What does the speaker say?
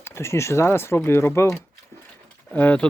Точніше, зараз роблю і робив. То